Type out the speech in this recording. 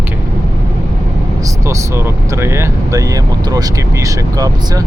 143, даємо трошки більше капця.